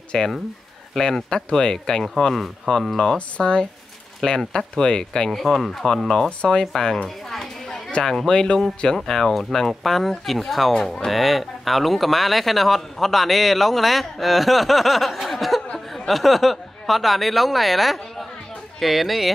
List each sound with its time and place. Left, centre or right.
0.1 s speech: centre
3.2 s speech: centre
6.2 s speech: centre
6.6 s speech: centre
8.0 s speech: centre